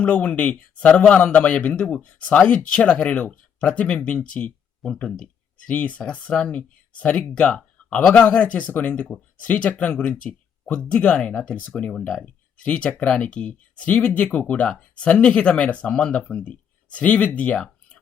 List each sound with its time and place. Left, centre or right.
0.0 s speech: left
4.8 s speech: centre
5.2 s speech: left